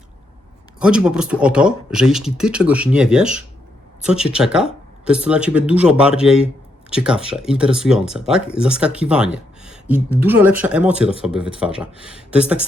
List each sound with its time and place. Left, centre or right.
0.8 s speech: centre